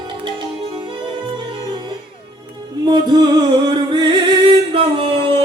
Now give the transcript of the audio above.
মধুর বৃন্দাবন।